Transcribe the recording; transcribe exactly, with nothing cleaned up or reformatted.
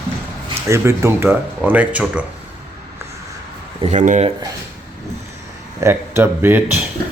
এই বেডরুমটা অনেক ছোট, এখানে একটা বেড।